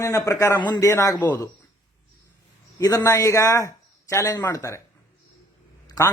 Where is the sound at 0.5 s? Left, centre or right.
Left.